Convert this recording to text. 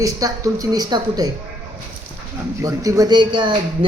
तुमची निष्ठा कुठे आहे? भक्तीमध्ये का?